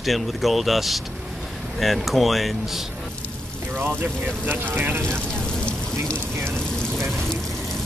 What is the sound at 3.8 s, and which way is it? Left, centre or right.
Speech, right.